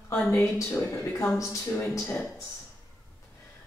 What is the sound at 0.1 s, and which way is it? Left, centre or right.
A woman's voice, left.